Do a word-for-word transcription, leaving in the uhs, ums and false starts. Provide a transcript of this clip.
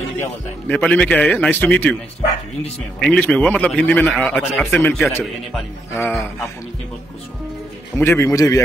क्या बोलता है? नेपाली में क्या है? Nice to meet you. English में। इंग्लिश में हुआ, मतलब हिंदी में आपसे मिलके अच्छा लगा। नेपाली में। हाँ। आपको मिलके बहुत खुश हुआ। मुझे भी मुझे भी।